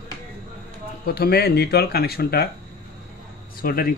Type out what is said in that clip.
প্রথমে নিউট্রাল কানেকশনটা সোল্ডারিং।